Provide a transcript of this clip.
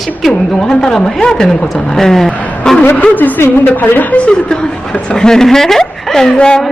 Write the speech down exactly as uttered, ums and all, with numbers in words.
쉽게 운동을 한다라면 해야 되는 거잖아요. 네. 아, 예뻐질 수 있는데 관리할 수 있을 때 하는 거죠. 감사합니다.